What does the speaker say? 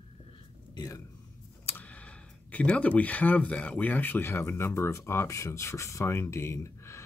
N. Okay, now that we have that, we actually have a number of options for finding